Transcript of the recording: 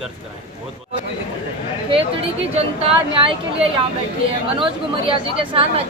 दर्ज कराएं। बहुत बहुत खेतड़ी की जनता न्याय के लिए यहाँ बैठी है। मनोज घुमरिया जी के साथ।